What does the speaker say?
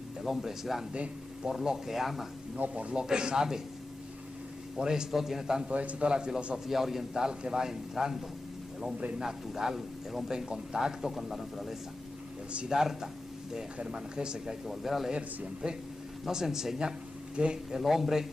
El hombre es grande por lo que ama, no por lo que sabe. Por esto tiene tanto éxito la filosofía oriental que va entrando. El hombre natural, el hombre en contacto con la naturaleza. El Siddhartha de Hermann Hesse, que hay que volver a leer siempre, nos enseña que el hombre